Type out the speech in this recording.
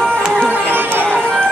Okay.